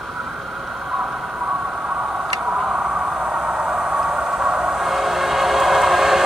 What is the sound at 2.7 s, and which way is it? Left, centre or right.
Vehicle, right.